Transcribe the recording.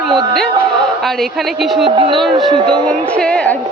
মধ্যে। আর এখানে কি সুন্দর সুতো বুনছে। আর।